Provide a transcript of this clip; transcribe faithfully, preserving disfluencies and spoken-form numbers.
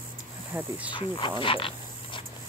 I've had these shoes on, but